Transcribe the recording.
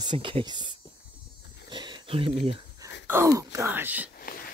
Just in case. Let me, oh gosh.